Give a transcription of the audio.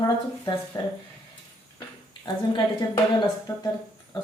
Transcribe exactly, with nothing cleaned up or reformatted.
थोडा चुकतास, तर अजून काय त्याच्यात बदल असतं तर.